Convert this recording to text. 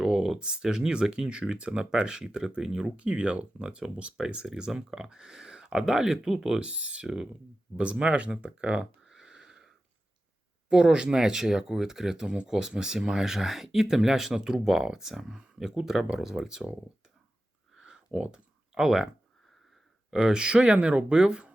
Стяжні закінчуються на першій третині руків'я, от на цьому спейсері замка. А далі тут ось безмежна така порожнеча, як у відкритому космосі майже, і темлячна труба оця, яку треба розвальцьовувати. От. Але що я не робив?